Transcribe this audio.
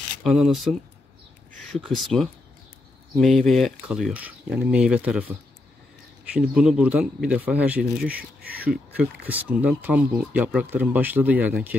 Ananasın şu kısmı meyveye kalıyor. Yani meyve tarafı. Şimdi bunu buradan bir defa her şeyden önce şu kök kısmından tam bu yaprakların başladığı yerden.